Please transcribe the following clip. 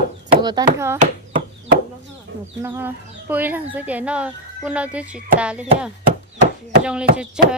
Số của tan thôi. Nó bùi lăng số chế nó bùi nó thứ chỉ ta đi theo. Trong lên chơi chơi.